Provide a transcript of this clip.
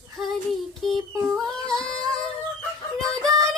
শালিকী পুৱা।